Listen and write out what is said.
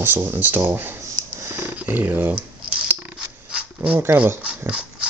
Also install a well, kind of a